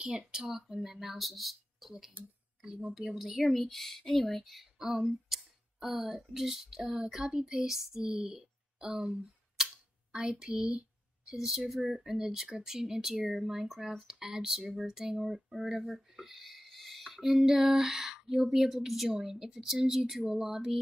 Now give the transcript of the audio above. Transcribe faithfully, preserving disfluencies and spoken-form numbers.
can't talk when my mouse is clicking, because you won't be able to hear me. Anyway, um, uh, just, uh, copy paste the, um, I P to the server in the description into your Minecraft add server thing or, or whatever, and, uh, you'll be able to join. If it sends you to a lobby,